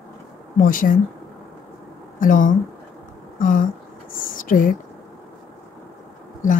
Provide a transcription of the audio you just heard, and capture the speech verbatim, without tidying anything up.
Motion along a straight line.